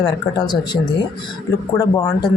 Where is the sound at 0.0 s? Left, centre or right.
Centre.